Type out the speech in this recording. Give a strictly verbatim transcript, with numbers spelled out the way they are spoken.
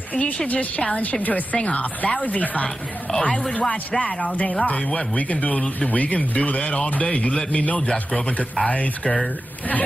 You should just challenge him to a sing-off. That would be fun. Oh. I would watch that all day long. Tell you what, we can do we can do that all day. You let me know, Josh Groban, because I ain't scared.